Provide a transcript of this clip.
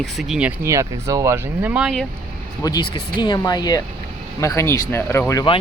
Сидіннях ніяких зауважень немає. Водійське сидіння має механічне регулювання.